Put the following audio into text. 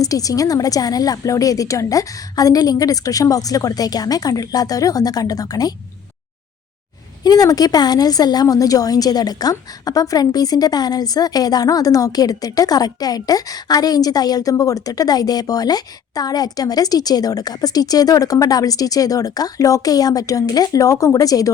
Stitching നമ്മുടെ ചാനലിൽ upload ചെയ്തിട്ടുണ്ട്. അതിന്റെ ലിങ്ക് ഡിസ്ക്രിപ്ഷൻ ബോക്സിൽ കൊടുത്തേക്കാമേ. കണ്ടിട്ടില്ലാത്തവർ ഒന്ന് കണ്ടു നോക്കണേ. ഇനി നമുക്ക് ഈ പാനൽസ് എല്ലാം ഒന്ന് ജോയിൻ ചെയ്തെടുക്കാം. അപ്പം ഫ്രണ്ട് പീസിന്റെ പാനൽസ് ഏതാണോ അത് നോക്കിയെടുത്തിട്ട് കറക്റ്റായിട്ട് 1/2 ഇഞ്ച് തയ്യൽ തുമ്പ് കൊടുത്തിട്ട് ഇതേപോലെ താഴെ അറ്റം വരെ സ്റ്റിച്ച് ചെയ്ത് കൊടുക്കുക. അപ്പോൾ സ്റ്റിച്ച് ചെയ്ത് കൊടുക്കുമ്പോൾ ഡബിൾ സ്റ്റിച്ച് ചെയ്ത് കൊടുക്കുക. ലോക്ക് ചെയ്യാൻ പറ്റുമെങ്കിൽ ലോക്കും കൂടെ ചെയ്ത്.